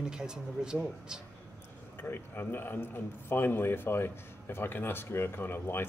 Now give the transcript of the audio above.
Communicating the results. Great. And finally, if I can ask you a kind of light